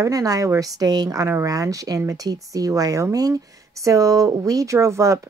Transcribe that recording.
Kevin and I were staying on a ranch in Meeteetse, Wyoming. So we drove up